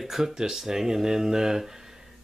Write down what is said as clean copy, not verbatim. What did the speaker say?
Cook this thing, and then.